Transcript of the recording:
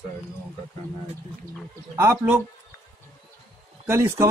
लोगों का कहना है कि आप लोग कल इस खबर।